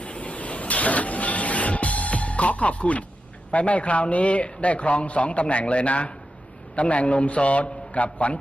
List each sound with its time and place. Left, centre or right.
0.0 s printer: left
3.5 s a man's voice: left